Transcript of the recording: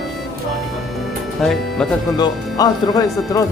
はい、また今度。 아, 들어가 있어, 들어가.